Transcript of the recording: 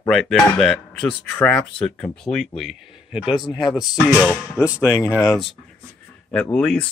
right there that just traps it completely. It doesn't have a seal. This thing has at least